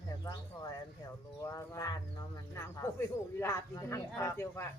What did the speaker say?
แถวบ้านคอยอันแถวรั้วบ้านเนาะ มัน นางโพไปหูลีลาปีนางเจียวว่า